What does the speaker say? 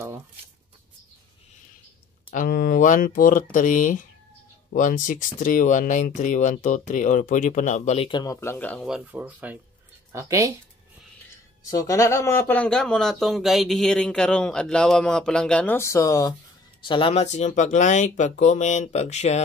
Ang 143, 163, 193, 123 or pwede pa na balikan, mga palangga, ang 145. Okay? So kana lang, mga palangga, mo na tong guide hearing karong adlaw, mga palangga, no. So salamat sa inyong pag-like, pag-comment, pag-share.